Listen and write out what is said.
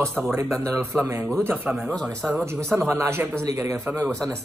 Costa vorrebbe andare al Flamengo, tutti al Flamengo, non so che stanno oggi quest'anno fanno la Champions League, perché il Flamengo quest'anno è